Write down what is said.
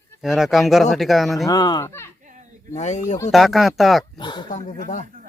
याला कामगारासाठी काय आणा? हा. टाका ताक.